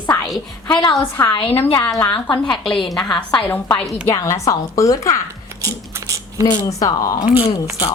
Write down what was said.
ๆ ให้เราใช้น้ำยาล้างคอนแทคเลนส์นะคะ ใส่ลงไปอีกอย่างละ 2 ปื๊ดค่ะ 1 2 1